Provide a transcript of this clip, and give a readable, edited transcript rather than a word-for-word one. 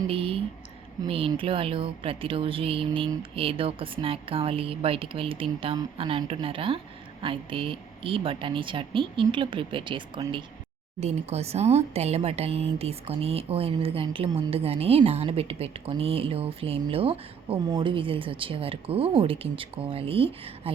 అండి, మీ ఇంట్లో వాళ్ళు ప్రతిరోజు ఈవినింగ్ ఏదో ఒక స్నాక్ కావాలి, బయటికి వెళ్ళి తింటాం అని అంటున్నారా? అయితే ఈ బఠానీ చాట్ని ఇంట్లో ప్రిపేర్ చేసుకోండి. దీనికోసం తెల్ల బఠానీని తీసుకొని ఓ 8 గంటల ముందుగానే నానబెట్టి పెట్టుకొని లో ఫ్లేమ్లో ఓ 3 విజిల్స్ వచ్చే వరకు ఉడికించుకోవాలి.